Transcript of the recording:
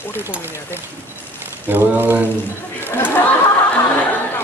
오래 고민해야 돼. 레오 형은.